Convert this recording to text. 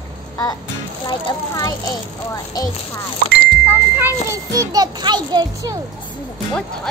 Like a pie egg or egg pie. Sometimes we see the tiger too. What?